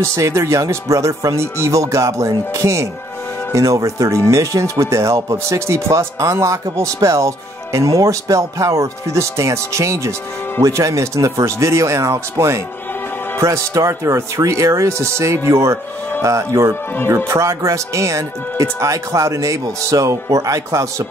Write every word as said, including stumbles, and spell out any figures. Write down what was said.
To save their youngest brother from the evil Goblin King. In over thirty missions, with the help of sixty plus unlockable spells and more spell power through the stance changes, which I missed in the first video and I'll explain. Press start. There are three areas to save your uh, your your progress, and it's iCloud enabled, so or iCloud support.